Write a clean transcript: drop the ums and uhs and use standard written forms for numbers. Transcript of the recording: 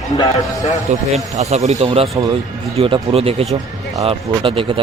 তো ফ্রেন্ড, আশা করি তোমরা সবাই ভিডিওটা পুরো দেখেছো, আর পুরোটা দেখে।